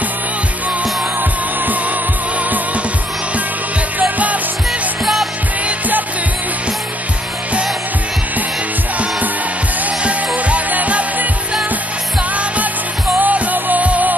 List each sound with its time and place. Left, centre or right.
4.0 s music: right
5.0 s music: centre
5.7 s music: right
9.8 s music: right